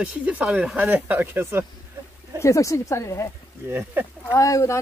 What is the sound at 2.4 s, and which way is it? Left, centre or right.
Speech, left.